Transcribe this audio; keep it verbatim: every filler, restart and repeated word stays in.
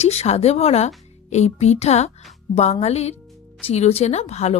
স্বাদে ভরা এই পিঠা বাঙালির চিরচেনা ভালো।